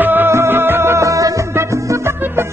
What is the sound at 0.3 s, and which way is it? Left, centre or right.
Music, right.